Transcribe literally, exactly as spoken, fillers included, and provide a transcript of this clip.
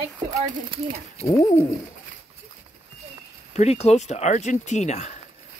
Next to Argentina. Ooh. Pretty close to Argentina.